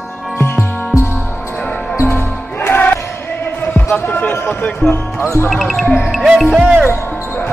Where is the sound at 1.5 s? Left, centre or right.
Centre.